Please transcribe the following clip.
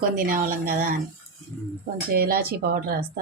తినేవాళ్ళం కదా అని. కొంచెం ఇలాచీ పౌడర్ వేస్తా.